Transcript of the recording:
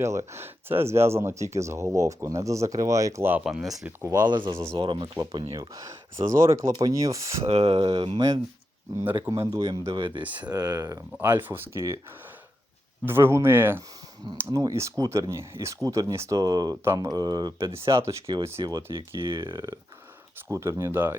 Це зв'язано тільки з головкою. Не дозакриває клапан, не слідкували за зазорами клапанів. Зазори клапанів ми рекомендуємо дивитись альфовські двигуни, ну і скутерні 100, там 50-очки, оці от, які скутерні, да.